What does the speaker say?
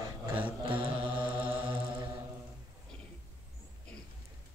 Kata.